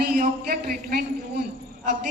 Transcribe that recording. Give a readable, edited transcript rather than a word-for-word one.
योग्य ट्रीटमेंट घेऊन अगदी.